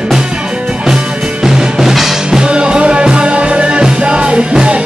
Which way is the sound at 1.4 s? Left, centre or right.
Centre.